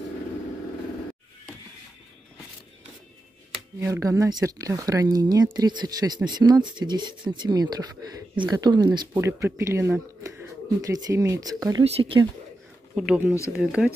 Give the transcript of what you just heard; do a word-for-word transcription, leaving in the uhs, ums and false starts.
И органайзер для хранения тридцать шесть на семнадцать и десять сантиметров. Изготовлен из полипропилена. Смотрите, имеются колесики. Удобно задвигать.